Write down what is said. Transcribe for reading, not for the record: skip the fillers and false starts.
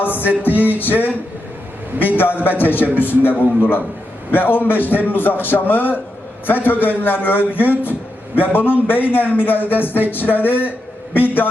Rahatsız ettiği için bir darbe teşebbüsünde bulundular. Ve 15 Temmuz akşamı FETÖ denilen örgüt ve bunun beynelmilel destekçileri bir